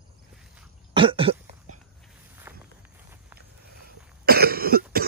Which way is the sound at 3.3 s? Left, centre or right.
Right.